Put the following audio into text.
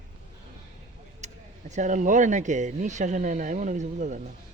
আচ্ছা, ওরা লড়ে না কে? নিঃশ্বাস নেয় না, এমন কিছু বোঝা যায় না।